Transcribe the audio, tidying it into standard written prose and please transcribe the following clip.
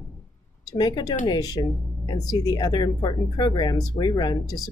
To make a donation and see the other important programs we run to